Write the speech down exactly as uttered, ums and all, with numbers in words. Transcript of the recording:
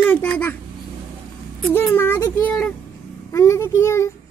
ଦାଦା ମା ଦେଖିଲି, అన్న ଦେଖିଲି।